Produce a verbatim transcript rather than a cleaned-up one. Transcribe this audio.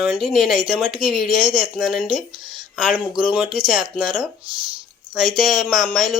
అండి. నేనైతే మట్టుకు ఈ వీడియో అయితే తీస్తున్నానండి. వాళ్ళు ముగ్గురు మట్టుకు చేస్తున్నారు. అయితే మా అమ్మాయిలు.